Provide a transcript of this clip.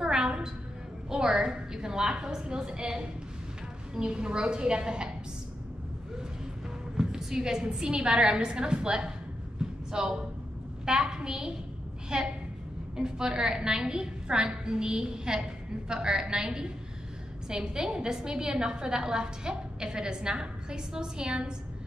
Around, or you can lock those heels in and you can rotate at the hips. So you guys can see me better, I'm just gonna flip. So back knee, hip, and foot are at 90. Front knee, hip, and foot are at 90. Same thing, this may be enough for that left hip. If it is not, place those hands.